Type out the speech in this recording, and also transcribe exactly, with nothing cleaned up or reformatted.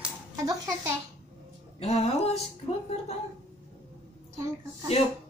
Abang sate. Ya, awas kebakar tangan. Jangan kakak. Yuk.